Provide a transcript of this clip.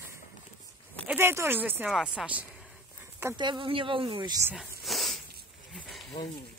Это я тоже засняла, Саш. Как ты обо мне волнуешься. Волнуюсь.